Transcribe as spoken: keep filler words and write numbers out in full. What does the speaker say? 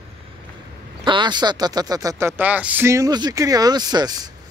Assa, tá, tá, tá, tá, tá, tá, sinos de crianças.